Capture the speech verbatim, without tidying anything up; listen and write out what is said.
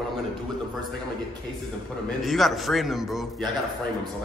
What I'm gonna do with them first thing, I'm gonna get cases and put them in. Yeah, you gotta frame them, bro. Yeah, I gotta frame them. So.